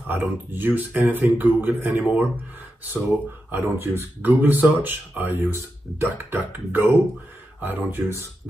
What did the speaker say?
I don't use anything Google anymore. So I don't use Google search, I use DuckDuckGo. I don't use